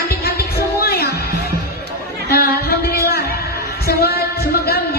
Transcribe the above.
Antik-antik semua ya. Alhamdulillah. Semoga.